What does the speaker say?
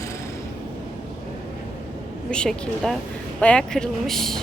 Bu şekilde. Bayağı kırılmış.